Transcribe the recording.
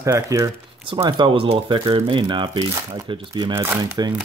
Pack here. This one I felt was a little thicker. It may not be. I could just be imagining things.